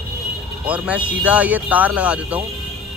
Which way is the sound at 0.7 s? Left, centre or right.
Centre.